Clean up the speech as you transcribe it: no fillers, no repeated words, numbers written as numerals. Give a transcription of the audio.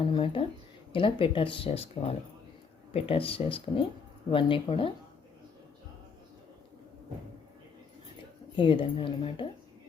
అనమాట. ఇలా పిట్టర్స్ చేసుకోవాలి. పిట్టర్స్ చేసుకుని ఇవన్నీ కూడా ఈ విధంగా అనమాట.